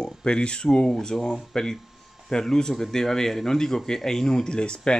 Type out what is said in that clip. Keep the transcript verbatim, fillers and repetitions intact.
Per il suo uso, per il, per l'uso che deve avere, non dico che è inutile spendere.